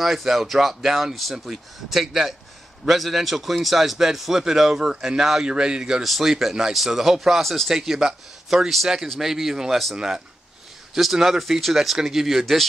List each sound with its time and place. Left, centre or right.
0.0 s a man's voice: centre
6.0 s a man's voice: centre
6.3 s a man's voice: centre